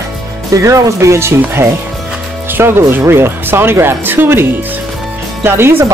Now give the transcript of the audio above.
The girl was being cheap, hey. Struggle is real. So I only grabbed two of these. Now these are